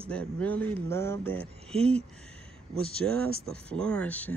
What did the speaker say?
That really love that heat was just a flourishing.